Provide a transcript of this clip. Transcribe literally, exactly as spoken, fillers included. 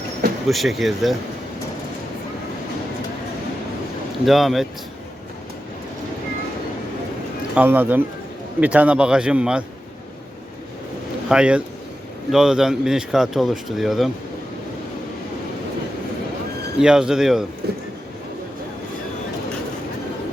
Bu şekilde. Devam et. Anladım. Bir tane bagajım var. Hayır. Doğrudan biniş kartı oluşturuyorum. Yazdırıyorum.